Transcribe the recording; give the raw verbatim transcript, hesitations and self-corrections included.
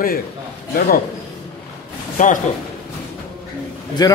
Dërgo. Sa ashtu? Nxjerr.